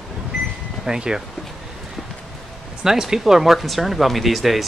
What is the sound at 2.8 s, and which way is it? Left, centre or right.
Speech, centre.